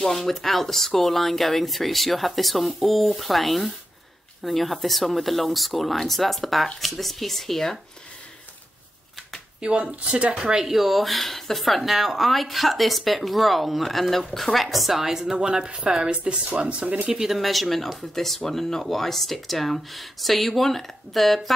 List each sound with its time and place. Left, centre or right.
0.0 s speech: centre
9.6 s speech: right; by 15.3 s centre
15.3 s a woman's voice: right
17.3 s speech: centre